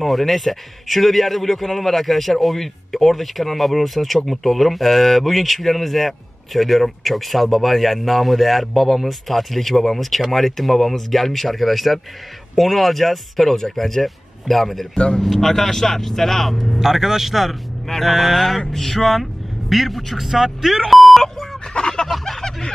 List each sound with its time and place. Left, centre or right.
0.0 s speech: centre
16.8 s a man's voice: centre
18.7 s speech: centre
20.2 s speech: centre
21.7 s fowl: left
22.2 s a sound: centre